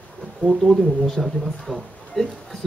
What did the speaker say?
口頭でも申し上げますが、X